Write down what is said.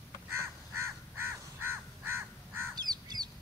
(no speech)